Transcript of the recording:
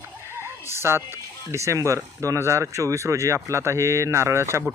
7 डिसेंबर 2024 रोजी आपला आता हे नारळाच्या.